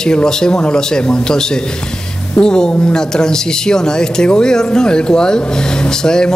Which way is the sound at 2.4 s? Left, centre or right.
Centre.